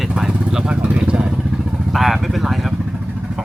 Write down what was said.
ด็ดไป เราพลาดของเด็ดใช่ แต่ไม่เป็นไรครับ